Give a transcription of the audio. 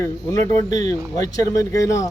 ఉన్నటువంటి వైస్ చైర్మన్కైనా.